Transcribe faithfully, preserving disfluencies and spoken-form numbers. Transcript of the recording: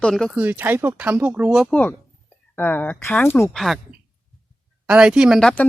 ต้นก็คือใช้พวกทำพวกรั้วพวก ค้างปลูกผัก อะไรที่มันรับน้ำ